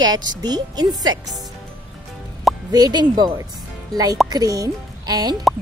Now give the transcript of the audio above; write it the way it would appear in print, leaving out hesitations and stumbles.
Catch the insects. Wading birds like crane and